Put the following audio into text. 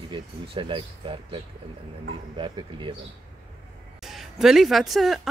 Jy weet hoe sy lyk werklik in die werklike lewe. Willie, watse